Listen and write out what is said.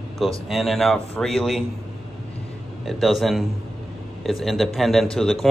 Goes in and out freely. It's independent to the coin.